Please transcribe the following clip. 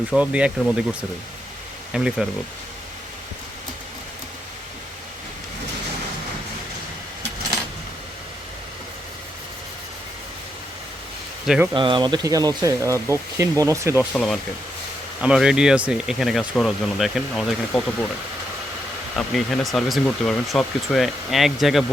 সব দিয়ে একটার মধ্যে করছে ভাই, অ্যাম্পলিফায়ার বোর্ড। যাই হোক, আমাদের ঠিকানা হচ্ছে দক্ষিণ বনশ্রী 10তলা মার্কেট। আমরা রেডি আছি এখানে কাজ করার জন্য। দেখেন আমাদের এখানে কত প্রোডাক্ট, আপনি এখানে সার্ভিসিং করতে পারবেন সব কিছু এক জায়গায়।